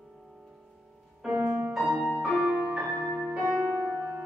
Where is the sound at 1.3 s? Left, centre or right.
Right.